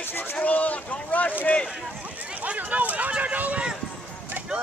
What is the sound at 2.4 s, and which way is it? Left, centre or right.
Speech, right.